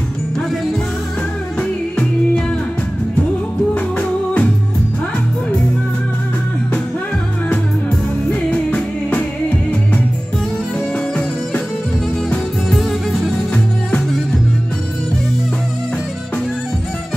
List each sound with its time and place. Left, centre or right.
1.6 s music: centre
4.0 s music: centre
8.3 s music: left
12.3 s music: centre